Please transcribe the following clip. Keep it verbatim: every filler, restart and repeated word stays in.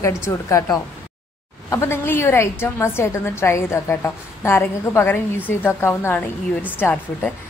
കടിച്ചു കൊടുക്കാം കേട്ടോ. അപ്പോൾ നിങ്ങൾ ഈ ഒരു ഐറ്റം മസ്റ്റ് ആയിട്ടൊന്ന് ട്രൈ ചെയ്ത് നോക്കാം കേട്ടോ. നാരങ്ങക്ക് പകരം യൂസ് ചെയ്ത് നോക്കാവുന്നതാണ് ഈ ഒരു സ്റ്റാർ ഫ്രൂട്ട്.